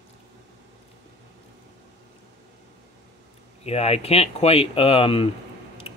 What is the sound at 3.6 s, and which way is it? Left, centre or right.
Speech, left.